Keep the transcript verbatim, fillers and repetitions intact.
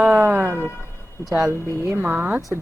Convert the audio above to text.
জাল দিয়ে মাছ।